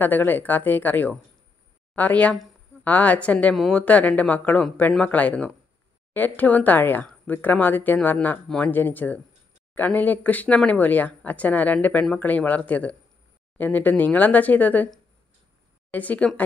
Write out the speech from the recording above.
കഥകൾ കാർത്തികയ്ക്കറിയോ? അറിയാം. ആ അച്ഛന്റെ മൂത്ത രണ്ട് മക്കളും പെൺമക്കളായിരുന്നു. ഏറ്റവും താഴെയാ വിക്രമാദിത്യൻ പറഞ്ഞ മോൻ ജനിച്ചത്. കണ്ണിലെ കൃഷ്ണമണി പോലെയാ അച്ഛൻ ആ രണ്ട് പെൺമക്കളെയും വളർത്തിയത്. എന്നിട്ട് നിങ്ങളെന്താ ചെയ്തത്? ചേച്ചിക്കും.